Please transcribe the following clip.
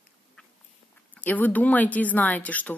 И вы думаете и знаете, что